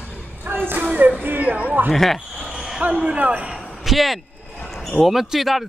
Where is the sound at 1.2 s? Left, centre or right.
Right.